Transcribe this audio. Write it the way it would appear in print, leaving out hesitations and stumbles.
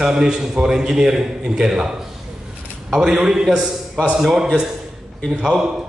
Examination for engineering in Kerala. Our uniqueness was not just in how